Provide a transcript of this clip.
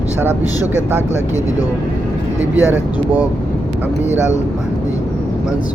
সারা বিশ্বকে তাক লাগিয়ে দিল লিবিয়ার এক যুবক আমির আল মাহদি।